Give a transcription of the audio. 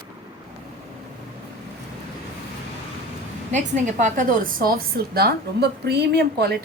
Next நீங்கள் பார்க்கறது ஒரு சாஃப்ட் சில்க் தான். ரொம்ப ப்ரீமியம் குவாலிட்டி.